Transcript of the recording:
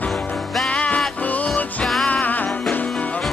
That moonshine.